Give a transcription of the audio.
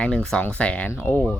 งหนึ่ง200,000โอ้